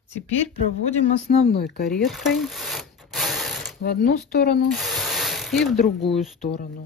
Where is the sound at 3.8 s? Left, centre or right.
Left.